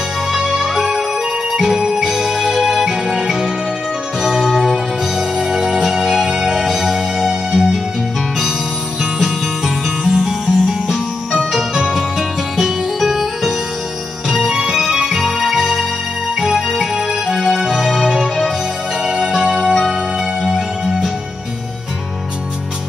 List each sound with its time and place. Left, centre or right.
0.4 s music: centre
10.0 s music: centre
19.5 s music: centre